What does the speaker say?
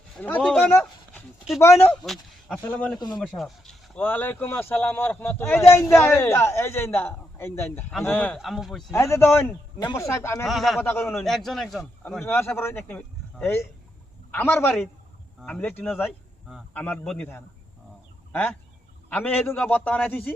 তুই বয় না, তুই বয় না। আসসালামু আলাইকুম মেম্বার সাহেব। ওয়ালাইকুম আসসালাম ওয়া রাহমাতুল্লাহ। এই যে ইন্দা, ইন্দা, এই যে ইন্দা, ইন্দা, ইন্দা। আমি বইছি। এই যে দহন মেম্বার সাহেব, আমি একটা কথা কই শুনুন। একজন একজন। আমি মেম্বার সাহেব এক মিনিট। এই আমার বাড়িত আমি লেট্রিনে যাই, আমার বদনি থাকে না। হ্যাঁ, আমি এই দুঙ্গা বর্তমানে থুইছি।